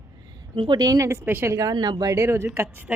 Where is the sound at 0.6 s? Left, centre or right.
Right.